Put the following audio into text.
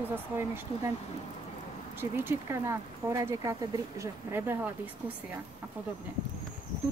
So svojimi študentmi. Či výčitka na porade katedry, že prebehla diskusia a podobne.